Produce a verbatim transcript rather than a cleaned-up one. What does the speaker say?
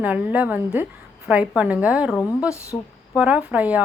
நல்லா வந்து ஃப்ரை பண்ணுங்கள். ரொம்ப சூப்பராக ஃப்ரை.